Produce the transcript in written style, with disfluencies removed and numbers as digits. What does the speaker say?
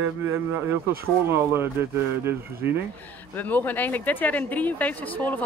We hebben heel veel scholen al deze voorziening. We mogen eigenlijk dit jaar in 53 scholen van